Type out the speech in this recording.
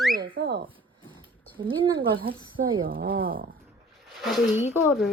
에서 재밌는 걸 샀어요. 바로 이거를.